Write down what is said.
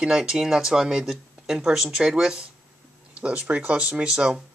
19, that's who I made the in-person trade with. He lives pretty close to me, so.